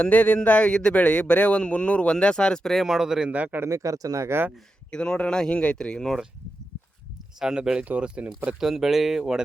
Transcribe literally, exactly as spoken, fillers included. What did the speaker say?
ಒಂದೇ ದಿನದಾಗ ಇದ್ದ ಬೆಳೆ ಬರೇ ಒಂದು ಮುನ್ನೂರು ಒಂದೇ ಸಾರಿ ಸ್ಪ್ರೇ ಮಾಡೋದ್ರಿಂದ ಕಡಿಮೆ ಖರ್ಚಿನಾಗ. ಇದು ನೋಡ್ರಿ ಅಣ್ಣ, ಹಿಂಗೈತ್ರಿ ನೋಡ್ರಿ. ಸಣ್ಣ ಬೆಳೆ ತೋರಿಸ್ತೀನಿ, ಪ್ರತಿಯೊಂದು ಬೆಳೆ ಒಡೆ.